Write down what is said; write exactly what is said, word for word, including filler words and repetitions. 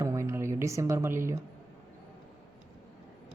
મહિના લઈ લો, ડિસેમ્બરમાં લઈ લો.